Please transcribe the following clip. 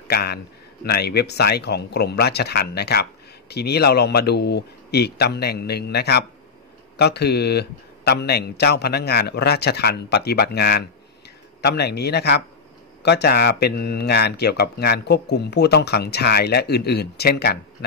การในเว็บไซต์ของกรมราชทัณฑ์นะครับ ทีนี้เราลองมาดูอีกตำแหน่งหนึ่งนะครับ ก็คือตำแหน่งเจ้าพนักงานราชทัณฑ์ปฏิบัติงาน ตำแหน่งนี้นะครับ ก็จะเป็นงานเกี่ยวกับงานควบคุมผู้ต้องขังชายและอื่นๆ เช่นกัน